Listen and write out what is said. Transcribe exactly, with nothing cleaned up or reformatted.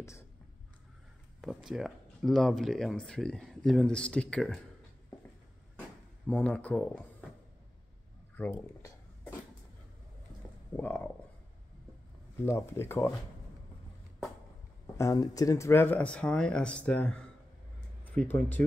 But yeah, lovely M three. Even the sticker, Monaco rolled. Wow, lovely car. And it didn't rev as high as the three point two.